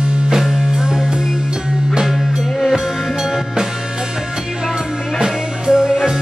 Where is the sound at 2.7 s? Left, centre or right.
Centre.